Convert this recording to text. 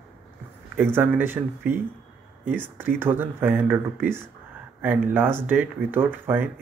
Examination fee is 3,500 rupees and last date without fine.